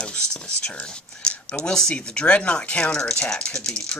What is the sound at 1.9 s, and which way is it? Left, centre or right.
Speech, left.